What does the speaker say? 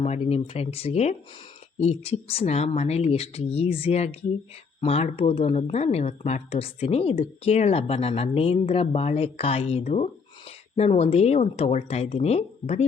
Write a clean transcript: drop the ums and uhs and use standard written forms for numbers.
ಮಾಡಿ ನಿಮ್ಮ ಫ್ರೆಂಡ್ಸ್ಗೆ. ಈ ಚಿಪ್ಸ್ನ ಮನೇಲಿ ಎಷ್ಟು ಈಸಿಯಾಗಿ ಮಾಡ್ಬೋದು ಅನ್ನೋದನ್ನ ನಾನು ಇವತ್ತು ಮಾಡಿ ತೋರಿಸ್ತೀನಿ. ಇದು ಕೇರಳ ಬನಾನ, ನೇಂದ್ರ ಬಾಳೆಕಾಯಿ ಇದು. ನಾನು ಒಂದೇ ಒಂದು ತೊಗೊಳ್ತಾ ಇದ್ದೀನಿ. ಬರೀ.